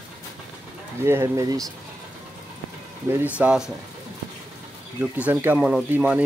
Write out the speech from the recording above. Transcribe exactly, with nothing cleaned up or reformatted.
ये है मेरी मेरी सास है जो किशन का मनौती मानी।